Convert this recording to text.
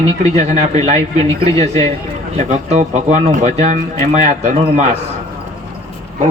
નીકળી જશે અને આપણી લાઈફ બી નીકળી જશે. એટલે ભક્તો, ભગવાનનું ભજન, એમાં આ ધનુર્માસ બહુ.